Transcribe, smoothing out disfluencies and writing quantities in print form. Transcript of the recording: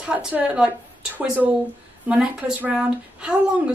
Had to like twizzle my necklace round. How long